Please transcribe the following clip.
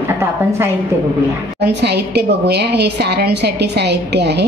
आता आपण साहित्य बघूया. हे सारणसाठी साहित्य आहे.